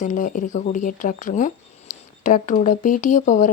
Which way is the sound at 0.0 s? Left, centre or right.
Left.